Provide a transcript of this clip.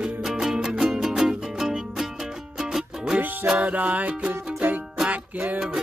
Wish that I could take back every